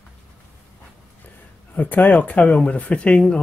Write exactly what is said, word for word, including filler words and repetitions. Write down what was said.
Okay, I'll carry on with the fitting.